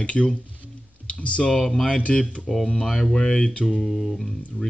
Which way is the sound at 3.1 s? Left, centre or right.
Centre.